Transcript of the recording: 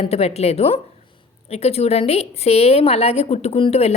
పెట్టలేదు. ఇక్కడ చూడండి, సేమ్ అలాగే కుట్టుకుంటూ వెళ్ళాలి.